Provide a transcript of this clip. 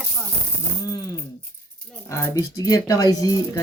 আর 20 টেকি একটা পাইছি।